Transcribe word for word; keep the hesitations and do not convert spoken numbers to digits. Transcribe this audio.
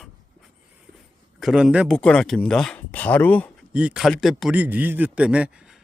그런데 목관악기입니다. 바로 이 갈대뿌리 리드 때문에.